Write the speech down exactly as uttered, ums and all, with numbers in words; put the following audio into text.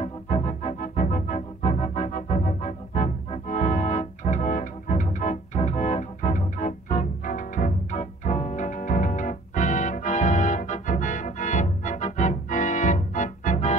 (no speech)